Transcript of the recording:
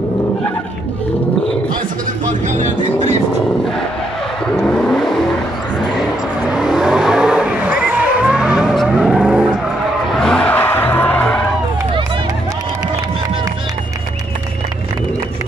Hai să vedem parcarea din drift.